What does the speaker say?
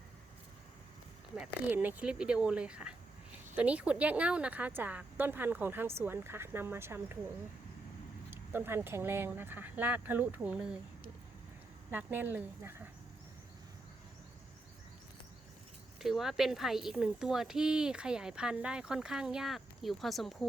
แบบที่เห็นในคลิปวิดีโอเลยค่ะ ตัวนี้ขุดแยกเง่านะคะ จากต้นพันธุ์ของทางสวนค่ะนำมาชำถุง ต้นพันธุ์แข็งแรงนะคะรากทะลุถุงเลย รากแน่นเลยนะคะ ถือว่าเป็นไผ่อีกหนึ่งตัวที่ขยายพันธุ์ได้ค่อนข้างยากอยู่พอสมควร